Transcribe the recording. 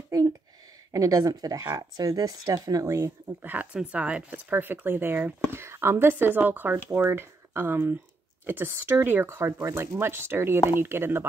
I think, and it doesn't fit a hat. So this definitely, like the hat's inside, fits perfectly there. This is all cardboard. It's a sturdier cardboard, like much sturdier than you'd get in the